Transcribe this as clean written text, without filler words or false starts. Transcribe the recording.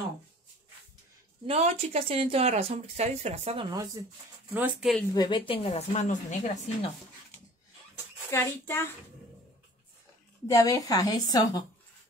No. No, chicas, tienen toda razón porque está disfrazado. No es que el bebé tenga las manos negras, sino. Carita de abeja, eso.